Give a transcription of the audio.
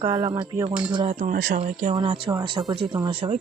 কাল আমার প্রিয় বন্ধুরা, তোমরা সবাই কেমন আছো? আশা করছি তোমরা সবাই।